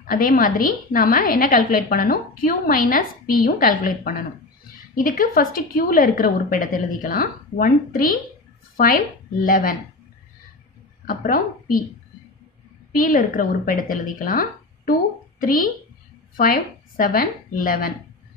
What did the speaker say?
அதே மாதிரி நாம் என்ன கால்குலேட் பண்ணணும்? Q minus பியும் கால்குலேட் பண்ணணும். இதுக்கு ஃபஸ்ட்டு க்யூவில் இருக்கிற உறுப்பு எடுத்து எழுதிக்கலாம். 1 3 5 11. அப்புறம் பியில் இருக்கிற உறுப்பு எடுத்து எழுதிக்கலாம். 2 3 5 7 11.